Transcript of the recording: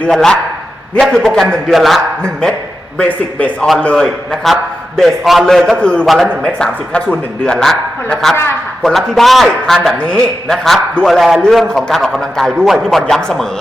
ดือนละเนี่ยคือโปรแกรม 1 เดือนละ 1 เม็ด basic base on เลยนะครับ base on เลยก็คือวันละ 1 เม็ด30 แคปซูล 1 เดือนละนะครับ ผลลัพธ์ที่ได้ค่ะ ผลลัพธ์ที่ได้ทานแบบนี้นะครับดูแลเรื่องของการออกกำลังกายด้วยพี่บอลย้ำเสมอ